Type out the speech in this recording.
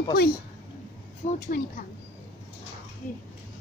Point 420 pound.